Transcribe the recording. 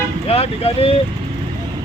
या ठिकाणी.